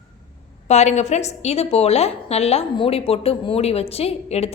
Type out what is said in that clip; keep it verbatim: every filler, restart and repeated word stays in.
பாருங்கள் ஃப்ரெண்ட்ஸ், இது போல் நல்லா மூடி போட்டு மூடி வச்சு எடுத்து.